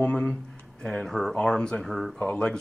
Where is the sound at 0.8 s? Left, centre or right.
Centre.